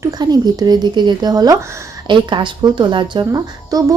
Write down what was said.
একটুখানি ভিতরের দিকে যেতে হলো এই কাশফুল তোলার জন্য। তবু।